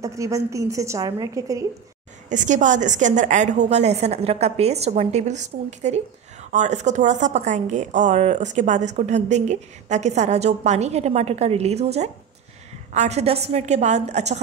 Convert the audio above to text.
तकरीबन 3 से 4 मिनट के करीब। इसके बाद इसके अंदर ऐड होगा लहसुन अदरक का पेस्ट 1 टेबल spoon के करीब और इसको थोड़ा सा पकाएंगे और उसके बाद इसको ढक देंगे ताकि सारा जो पानी है टमाटर का रिलीज़ हो जाए। 8 से 10 मिनट के बाद अच्छा।